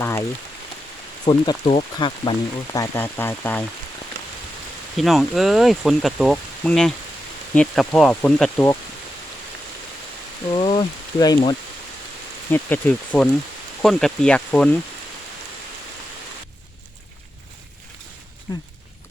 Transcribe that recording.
ลาย ฝนกะตกคักบัดนี้ โอ้ ตาย ตาย ตาย ตาย พี่น้องเอ้ย ฝนกะตก มึงแน่ เห็ดกะพ้อ ฝนกะตก โอ้ย เปื่อยหมด เห็ดกะถืกฝน คนกะเปียกฝน